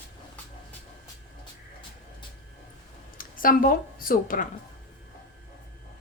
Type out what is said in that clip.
സംഭവം സൂപ്പറാണ്.